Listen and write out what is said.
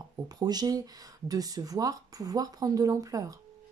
au projet, de se voir pouvoir prendre de l'ampleur.